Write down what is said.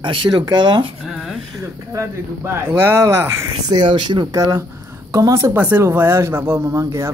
Achille Okala. Achille Okala de Dubaï. Voilà, c'est Achille Okala. Comment s'est passé le voyage d'abord, maman Guéa?